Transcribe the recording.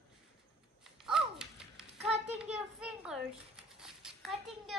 Oh, cutting your fingers. Cutting your